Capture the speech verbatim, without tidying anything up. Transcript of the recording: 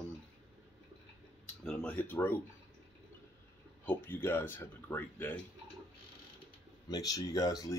Then I'm gonna hit the road. Hope you guys have a great day. Make sure you guys leave.